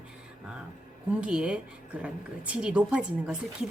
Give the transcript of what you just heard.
공기의 그런 그 질이 높아지는 것을 기대.